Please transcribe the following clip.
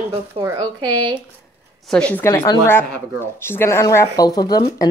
Before, okay? So she's going to unwrap. She's blessed to have a girl. She's going to unwrap both of them, and